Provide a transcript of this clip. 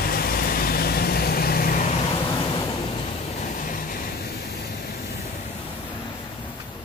(no speech)